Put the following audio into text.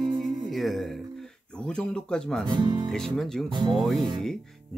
예, 요 정도까지만 되시면 지금 거의.